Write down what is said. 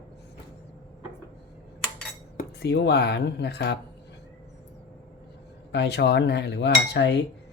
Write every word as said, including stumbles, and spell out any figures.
ซีอิ๊วหวานนะครับ ปลายช้อนนะหรือว่าใช้